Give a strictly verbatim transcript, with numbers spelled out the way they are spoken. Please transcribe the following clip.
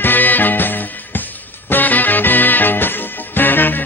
(no speech)